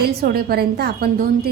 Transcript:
तेल सोडेपर्यंत आपण 2 ते